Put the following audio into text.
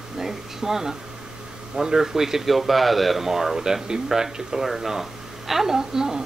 There's Smyrna. Wonder if we could go by there tomorrow. Would that be practical or not? I don't know.